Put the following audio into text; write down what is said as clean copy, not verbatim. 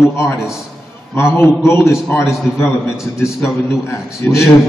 Artists. My whole goal is artist development, to discover new acts. You dig?